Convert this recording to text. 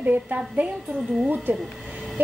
Está dentro do útero,